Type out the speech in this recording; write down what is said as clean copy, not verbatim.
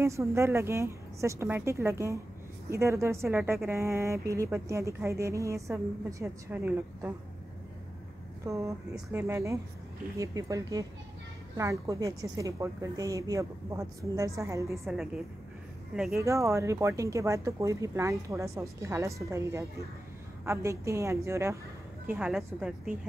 सुंदर लगे, सिस्टमेटिक लगे, इधर उधर से लटक रहे हैं, पीली पत्तियां दिखाई दे रही हैं, ये सब मुझे अच्छा नहीं लगता। तो इसलिए मैंने ये पीपल के प्लांट को भी अच्छे से रिपोर्ट कर दिया। ये भी अब बहुत सुंदर सा हेल्दी सा लगेगा। और रिपोर्टिंग के बाद तो कोई भी प्लांट थोड़ा सा उसकी हालत सुधर ही जाती है। अब देखते हैं एक्जोरा की हालत सुधरती है।